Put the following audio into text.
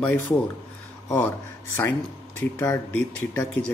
4 और sine theta D theta की जगह।